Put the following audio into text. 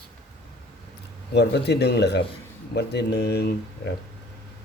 งวดวันที่ 1 เหรอครับ วันที่ 1 ครับ